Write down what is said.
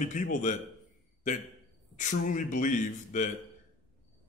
People that truly believe that.